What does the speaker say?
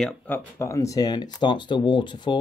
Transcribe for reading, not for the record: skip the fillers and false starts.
Up buttons here, and it starts the waterfall.